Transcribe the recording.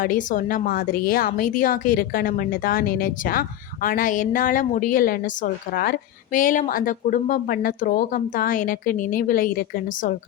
சொன்ன மாதிரியே அமைதியாக இருக்கணும்னு தான் நினைச்சேன். ஆனால் என்னால் முடியலைன்னு சொல்கிறார். மேலும் அந்த குடும்பம் பண்ண துரோகம் தான் எனக்கு நினைவில் இருக்குன்னு சொல்கிறார்.